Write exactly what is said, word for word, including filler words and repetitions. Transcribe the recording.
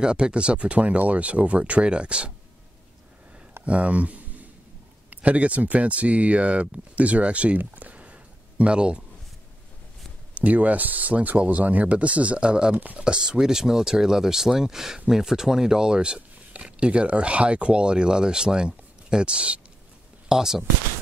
I picked this up for twenty dollars over at Tradex. Um, had to get some fancy, uh, these are actually metal U S sling swivels on here, but this is a, a, a Swedish military leather sling. I mean, for twenty dollars, you get a high quality leather sling. It's awesome.